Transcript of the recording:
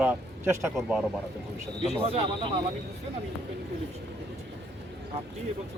চেষ্টা করবো আরও বাড়াতে ভবিষ্যতে। ধন্যবাদ। আমার নাম আলামিন হোসেন, আমি ইন্ডিপেন্ডেন্ট টেলিভিশন থেকে বলছিলাম। আপনি এবং।